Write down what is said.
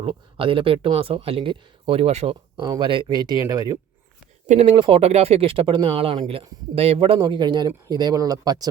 അത് ചിലപ്പോൾ 8 മാസമോ അല്ലെങ്കിൽ 1 വർഷമോ വരെ വെയിറ്റ് ചെയ്യേണ്ടി വരും. പിന്നെ നിങ്ങൾ ഫോട്ടോഗ്രാഫിയൊക്കെ ഇഷ്ടപ്പെടുന്ന ആളാണെങ്കിൽ ഇത് എവിടെ നോക്കിക്കഴിഞ്ഞാലും ഇതേപോലുള്ള പച്ച.